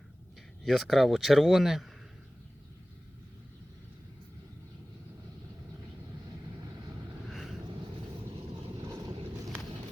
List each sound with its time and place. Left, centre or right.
0.6 s speech: centre
6.2 s vehicle: right
7.3 s vehicle: centre